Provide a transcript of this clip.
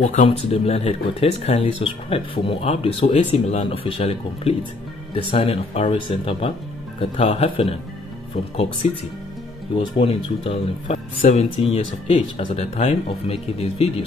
Welcome to the Milan headquarters. Kindly subscribe for more updates. So AC Milan officially complete the signing of Irish centre-back Cathal Heffernan from Cork City. He was born in 2005, 17 years of age as at the time of making this video.